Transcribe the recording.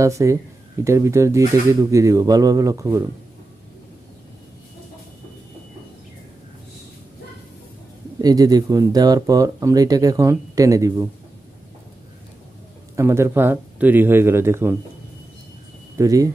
আছে এটার ভিতর দিয়ে এটাকে ঢুকিয়ে দিব। ভালোভাবে লক্ষ্য করুন। এই যে দেখুন, দেওয়ার পর আমরা এটাকে এখন টেনে দিব। আমাদের পা তৈরি হয়ে গেল। দেখুন তৈরি।